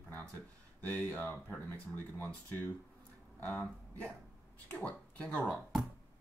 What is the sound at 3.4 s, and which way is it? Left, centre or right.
Speech, centre.